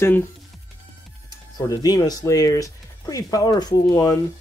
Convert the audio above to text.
For the Demon Slayers, pretty powerful one.